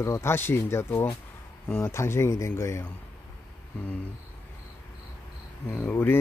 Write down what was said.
다시 이제 또 탄생이 된 거예요. 우리.